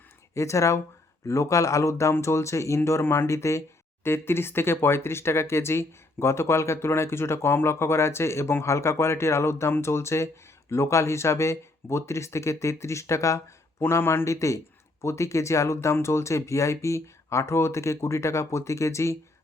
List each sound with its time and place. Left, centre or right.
0.3 s speech: left
13.8 s speech: left